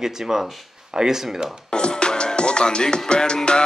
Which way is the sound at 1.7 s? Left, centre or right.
Left.